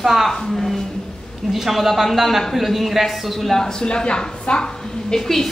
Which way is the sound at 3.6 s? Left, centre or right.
Left.